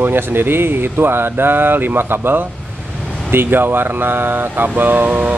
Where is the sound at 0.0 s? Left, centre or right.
Right.